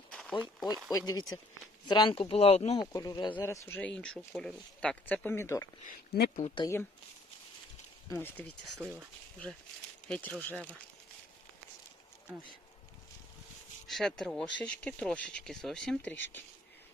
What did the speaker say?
Ой, ой, ой, дивіться. Зранку була одного кольору, а зараз уже іншого кольору. Так, це помідор. Не путаємо. Ось, дивіться, слива вже геть рожева. Ось. Ще трошечки, трошечки, зовсім трішки.